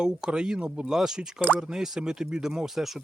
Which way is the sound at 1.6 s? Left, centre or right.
Centre.